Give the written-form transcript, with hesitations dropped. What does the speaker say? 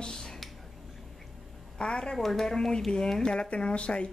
A revolver muy bien, ya la tenemos ahí.